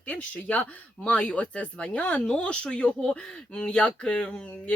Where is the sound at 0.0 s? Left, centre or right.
Left.